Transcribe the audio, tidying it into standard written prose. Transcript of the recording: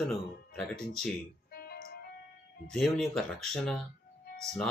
ప్రకటించి దేవుని యొక్క రక్షణ స్నానం.